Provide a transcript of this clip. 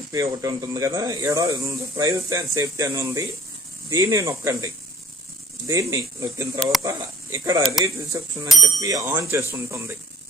ఒకటి ఉంటుంది కదా, ఇక్కడ privacy and safety అని ఉంది, దీన్ని నొక్కండి. దీన్ని నొక్కిన తర్వాత ఇక్కడ రీడ్ రిసెప్షన్ అని చెప్పి ఆన్ చేసి ఉంటుంది.